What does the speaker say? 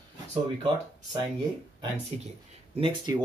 So we got sin A and sec A. Next,